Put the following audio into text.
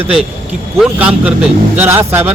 की कोण काम करते. जर आज साहेबांना.